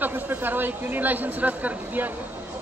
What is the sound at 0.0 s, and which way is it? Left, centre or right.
A man's voice, right.